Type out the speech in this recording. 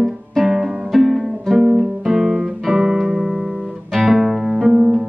(no speech)